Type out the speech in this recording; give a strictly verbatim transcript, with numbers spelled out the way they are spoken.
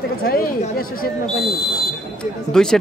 छ है तेस्रो सेटमा पनि। दुई सेट।